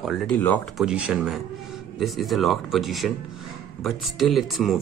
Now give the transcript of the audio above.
Already locked position में है। This is the locked position, but still it's moving.